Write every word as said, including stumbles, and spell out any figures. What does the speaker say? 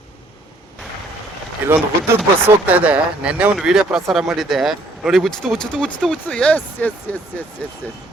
ಇಲ್ಲೊಂದು ಉದ್ದದ ಬಸ್ ಹೋಗ್ತಾ ಇದೆ. ನಿನ್ನೆ ಒಂದು ವಿಡಿಯೋ ಪ್ರಸಾರ ಮಾಡಿದ್ದೆ ನೋಡಿ. ಉಚಿತು, ಉಚಿತು, ಉಚಿತು, ಉಚಿತು. Yes yes yes yes yes yes.